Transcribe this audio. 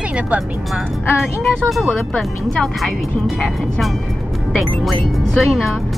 是你的本名吗？应该说是我的本名叫台语，听起来很像电话，所以呢。